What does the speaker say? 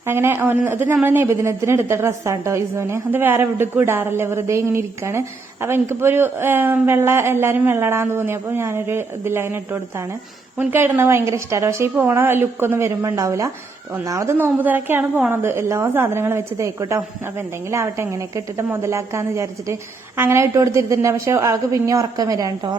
അങ്ങനെ ഇത് നമ്മൾ നബിദിനത്തിന് എടുത്ത ഡ്രസ്സാണ് കേട്ടോ ഇസുവിന്. അത് വേറെ എവിടേക്കും ഇടാറില്ല, വെറുതെ ഇങ്ങനെ ഇരിക്കുകയാണ്. അപ്പോൾ എനിക്കിപ്പോൾ ഒരു വെള്ള, എല്ലാവരും വെള്ളടാന്ന് തോന്നി. അപ്പോൾ ഞാനൊരു ഇതിലങ്ങനെ ഇട്ട് കൊടുത്താണ്. മുൻകായിടുന്നത് ഭയങ്കര ഇഷ്ടമാണ്. പക്ഷേ ഈ പോണ ലുക്കൊന്നും വരുമ്പോൾ ഉണ്ടാവില്ല. ഒന്നാമത് നോമ്പ് തുറക്കാണ് പോണത്, എല്ലാ സാധനങ്ങളും വെച്ച് തേക്കൂട്ടോ. അപ്പോൾ എന്തെങ്കിലും ആവട്ടെ, എങ്ങനെയൊക്കെ ഇട്ടിട്ട് മുതലാക്കാന്ന് വിചാരിച്ചിട്ട് അങ്ങനെ ഇട്ട് കൊടുത്തിരുന്നുണ്ട്. പക്ഷെ അവൾക്ക് പിന്നെ ഉറക്കം വരാണ് കേട്ടോ.